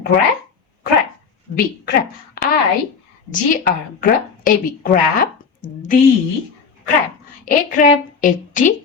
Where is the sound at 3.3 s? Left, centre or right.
Left.